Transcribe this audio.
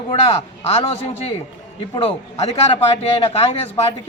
కూడా ఆలోచించి ఇప్పుడు అధికార పార్టీ అయిన కాంగ్రెస్ పార్టీకి.